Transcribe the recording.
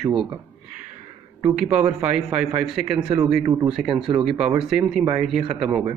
होगा। 2 की पावर 5, 5 5 से कैंसिल हो गई, 2 2 से कैंसिल हो गई, पावर सेम थी बाहर, ये ख़त्म हो गए।